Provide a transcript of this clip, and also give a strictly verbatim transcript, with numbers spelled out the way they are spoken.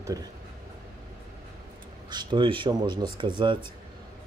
Что еще можно сказать?